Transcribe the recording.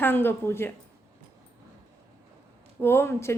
పూజ. ఓం.